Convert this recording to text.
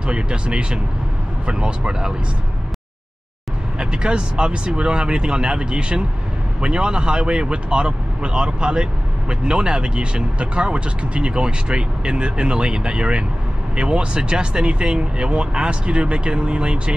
To your destination for the most part, at least. And because obviously we don't have anything on navigation, when you're on the highway with autopilot with no navigation, the car will just continue going straight in the lane that you're in. It won't suggest anything. It won't ask you to make any lane change.